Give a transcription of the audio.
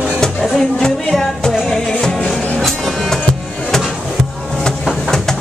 Doesn't do me that way.